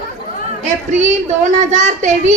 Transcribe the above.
April 2023.